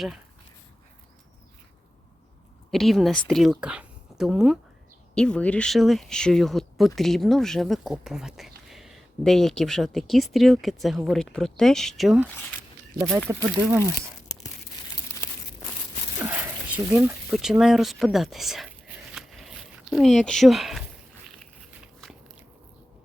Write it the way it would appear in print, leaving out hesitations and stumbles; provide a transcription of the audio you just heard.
Рівна стрілка. Тому і вирішили, що його потрібно вже викопувати. Деякі вже такі стрілки, це говорить про те, що давайте подивимось, що він починає розпадатися. Ну, і якщо